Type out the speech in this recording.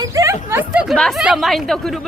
Mastermind 그룹을.